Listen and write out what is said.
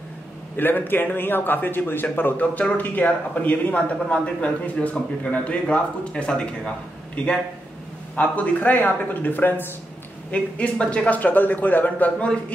11th के and में ही आप काफी अच्छी पोजीशन पर होते हो। चलो ठीक है यार, अपन ये भी नहीं मानते, अपन मानते 12th में सिलेबस कंप्लीट करना है, तो ये ग्राफ कुछ ऐसा दिखेगा, ठीक है। आपको दिख रहा है यहाँ पे कुछ डिफरेंस? एक इस बच्चे का स्ट्रगल देखो 11th 12th में और।